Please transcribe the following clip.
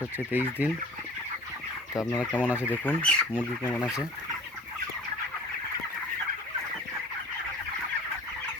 হচ্ছে 23 দিন। তো আপনারা কেমন আছে দেখুন, মুরগি কেমন আছে।